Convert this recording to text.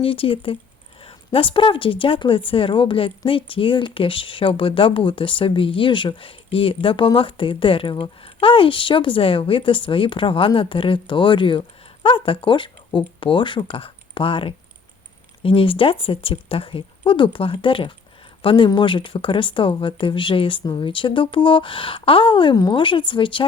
Діти. Насправді дятли це роблять не тільки, щоб добути собі їжу і допомогти дереву, а й щоб заявити свої права на територію, а також у пошуках пари. Гніздяться ці птахи у дуплах дерев. Вони можуть використовувати вже існуюче дупло, але можуть, звичайно,